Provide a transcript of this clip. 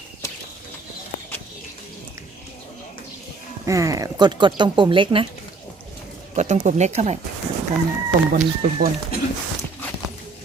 กดตรงปุ่มเล็กนะ กดตรงปุ่มเล็กเข้าไปตรงนี้ปุ่มบนปุ่มบน